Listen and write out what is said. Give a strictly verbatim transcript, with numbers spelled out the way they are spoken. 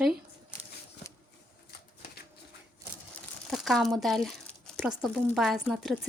Така модель просто бомбезна, тридцять.